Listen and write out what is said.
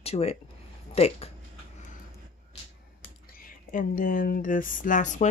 to it, thick. And then this last one.